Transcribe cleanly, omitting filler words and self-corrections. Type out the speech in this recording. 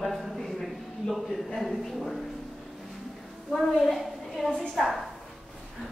Räknat in med Locket Ellicor. Var är den sista?